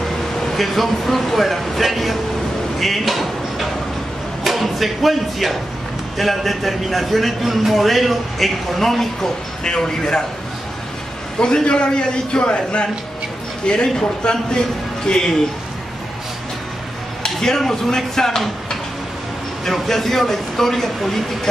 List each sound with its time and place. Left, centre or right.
0.5 s a man's voice: centre
9.6 s a man's voice: centre
11.3 s a man's voice: left
17.2 s a man's voice: centre